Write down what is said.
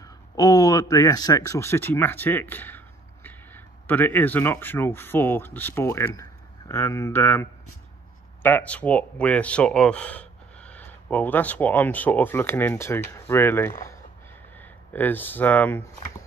Or the SX or Citymatic, but it is an optional for the Sporting, and that's what we're sort of, well, that's what I'm sort of looking into really, is